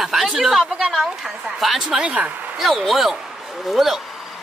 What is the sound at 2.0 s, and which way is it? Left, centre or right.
Speech, right.